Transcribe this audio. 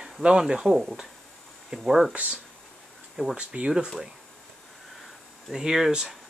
Lo and behold, it works. It works beautifully. So here's